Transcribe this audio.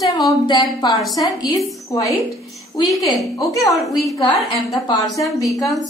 Of that person is quite weakened, okay, or weaker, and the person becomes